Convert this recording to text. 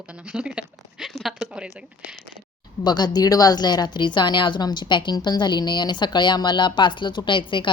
बघा, 1:30 वाजलाय रात्रीचा आणि अजून आमची पॅकिंग पण झाली नाही आणि सकाळी आम्हाला 5लाच उठायचं आहे.